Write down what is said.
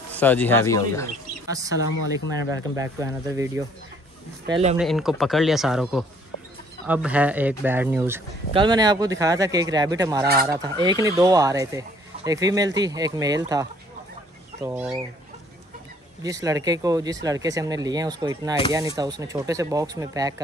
Sir जी, heavy हो गया। अस्सलाम वालेकुम and welcome back to another video। पहले हमने इनको पकड़ लिया सारों को, अब है एक बैड न्यूज़। कल मैंने आपको दिखाया था कि एक रैबिट हमारा आ रहा था, एक नहीं दो आ रहे थे, एक फ़ीमेल थी एक मेल था। तो जिस लड़के से हमने लिए हैं उसको इतना आइडिया नहीं था, उसने छोटे से बॉक्स में पैक।